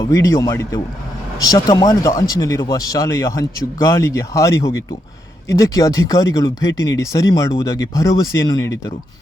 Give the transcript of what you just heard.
Video ಮಾಡಿದ್ದೆವು. ಶತಮಾನದ ಅಂಚಿನಲ್ಲಿರುವ ಶಾಲೆಯ ಹಂಚು ಗಾಳಿಗೆ ಹಾರಿ ಹೋಗಿತ್ತು. ಇದಕ್ಕೆ ಅಧಿಕಾರಿಗಳು ಭೇಟಿ ನೀಡಿ ಸರಿ ಮಾಡುವುದಾಗಿ ಭರವಸೆಯನ್ನು ನೀಡಿದ್ದರು.